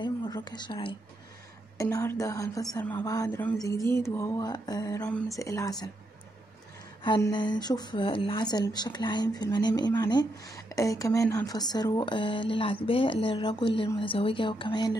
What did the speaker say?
والرقية الشرعية. النهاردة هنفسر مع بعض رمز جديد وهو رمز العسل. هنشوف العسل بشكل عام في المنام إيه معناه، كمان هنفسره للعزباء، للرجل، للمتزوجة، وكمان.